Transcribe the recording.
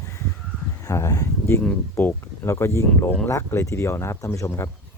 ยิ่งปลูกแล้วก็ยิ่งหลงรักเลยทีเดียวนะครับท่านผู้ชมครับ